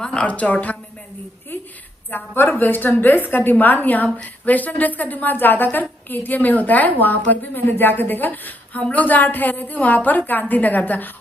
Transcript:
और चौथा में मैं ली थी जहाँ पर वेस्टर्न ड्रेस का डिमांड, यहाँ वेस्टर्न ड्रेस का डिमांड ज्यादातर केटीएम में होता है। वहां पर भी मैंने जाके देखा। हम लोग जहाँ ठहरे थे वहां पर गांधीनगर था।